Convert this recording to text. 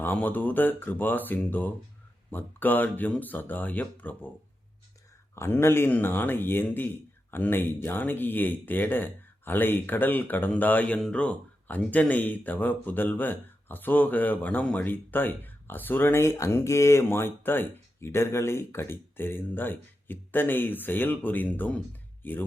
ராமதூத கிருபா சிந்தோ மத்கார்யம் சதாய பிரபோ. அண்ணலின் ஆணை ஏந்தி அன்னை ஜானகியை தேட அலை கடல் கடந்தாயன்றோ அஞ்சனை தவ புதல்வ அசோக வனம் அழித்தாய் அசுரனை அங்கே மாய்த்தாய் இடர்களை கடித்தெறிந்தாய் இத்தனை செயல் புரிந்தும்.